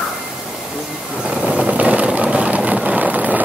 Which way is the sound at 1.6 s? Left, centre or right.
Right.